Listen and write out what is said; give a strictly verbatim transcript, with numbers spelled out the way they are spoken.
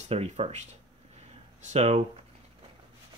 thirty-first. So.